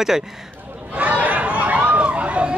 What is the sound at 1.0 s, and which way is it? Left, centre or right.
Chatter, right.